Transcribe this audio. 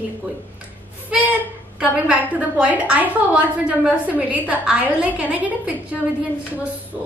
कोई। फिर coming back to the point, IIFA Awards में जब मैं उससे मिली तो I was like, can I get a picture with you, and she was so